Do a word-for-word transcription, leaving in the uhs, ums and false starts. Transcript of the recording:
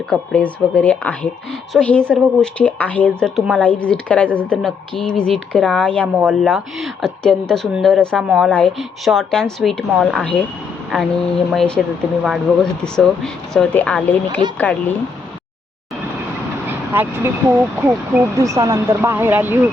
कपडेज वगैरे आहेत. सो हे सर्व गोष्टी आहेत. जर तुम्हालाही व्हिजिट करायचं असेल तर नक्की व्हिजिट करा या मॉलला. अत्यंत सुंदर असा मॉल आहे, short and sweet mall आहे. आणि हे महेश येत होते, मी वाट बघत होती. सो सो ते आले, मी क्लिप काढली. ॲक्च्युली खूप खूप खूप दिवसानंतर बाहेर आली होती.